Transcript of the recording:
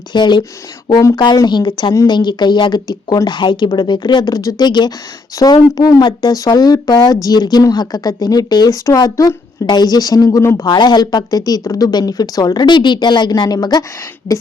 ಹೇಳಿ ಓಂಕಾಳನ್ನ ಹಿಂಗೆ ಚಂದಂಗಿ ಕೈಯಾಗ ತಿಕ್ಕೊಂಡು ಹಾಕಿ ಬಿಡ್ಬೇಕ್ರಿ. ಅದ್ರ ಜೊತೆಗೆ ಸೋಂಪು ಮತ್ತು ಸ್ವಲ್ಪ ಜೀರಿಗೆನೂ ಹಾಕಕತ್ತೀನಿ. ಟೇಸ್ಟು ಆಯ್ತು, ಡೈಜೆಷನ್ಗೂ ಭಾಳ ಹೆಲ್ಪ್ ಆಗ್ತೈತಿ. ಇದ್ರದ್ದು benefits already detail ಆಗಿ ನಾನು ನಿಮಗೆ.